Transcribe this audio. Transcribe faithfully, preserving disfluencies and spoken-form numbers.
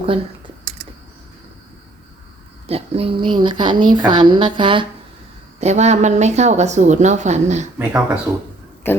ก่อน จะนิ่งๆนะคะอันนี้ฝันนะคะ แต่ว่ามันไม่เข้ากับสูตรเนาะฝันน่ะ ไม่เข้ากับสูตร ก็